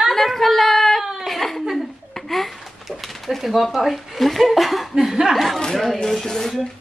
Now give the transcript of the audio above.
Nakalak! Dat is kagwapa eh. Ja, Josje deze?